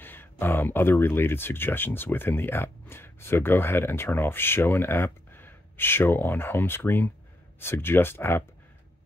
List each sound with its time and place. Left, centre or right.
0.0 s speech: left